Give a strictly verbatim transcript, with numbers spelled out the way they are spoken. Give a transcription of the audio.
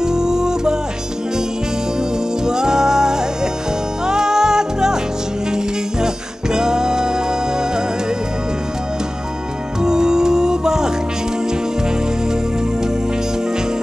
O barquinho vai, a tardinha cai. O barquinho.